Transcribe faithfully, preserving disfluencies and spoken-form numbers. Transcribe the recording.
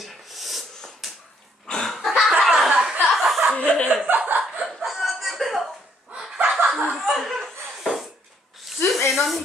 Zoom in on.